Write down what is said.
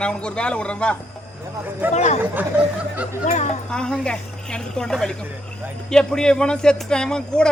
நான் உனக்கு ஒரு வேலை விடுறேன் வா. ஆஹங்க, எனக்கு தொண்டை வலிக்கும். எப்படியோ இவனும் செத்துட்டான், இவன் கூட.